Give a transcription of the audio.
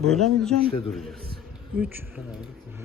Böyle mi gideceğim? Üçte duracağız. 3.